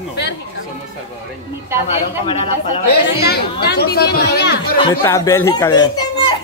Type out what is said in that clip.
Bélgica. Somos salvadoreños. Mitad belga, mitad salvadoreña. Están viviendo allá. Mitad Bélgica, de.